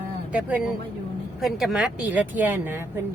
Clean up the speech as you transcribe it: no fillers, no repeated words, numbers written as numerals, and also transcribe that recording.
แต่เพิ่น บ่มาอยู่นี่ เพิ่นจะมาปีละเที่ยนะเพิ่น